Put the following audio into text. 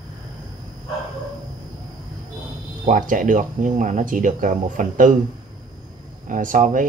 Quạt chạy được nhưng mà nó chỉ được 1/4 so với.